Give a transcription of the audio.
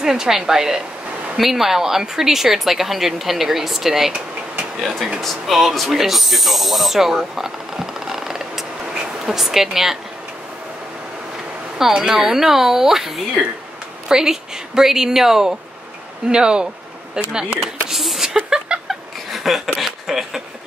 I'm gonna try and bite it. Meanwhile, I'm pretty sure it's like 110 degrees today. Yeah, I think it's... Oh, this weekend's supposed to get to 104. So hot. Looks good, Matt. Oh, no, no. Come here. Brady, no. No. That's not... Come here.